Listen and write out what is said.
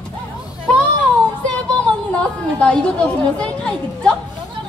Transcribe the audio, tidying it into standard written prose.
봄! 새봄 언니 나왔습니다. 이것도 보면 셀카이겠죠?